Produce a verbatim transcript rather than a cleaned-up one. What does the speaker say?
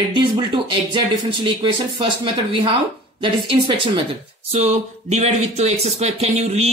Reducible to exact differential equation. First method we have, that is inspection method. So divide with x square. Can you